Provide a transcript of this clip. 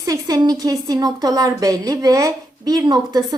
Eksenini kestiği noktalar belli ve bir noktası.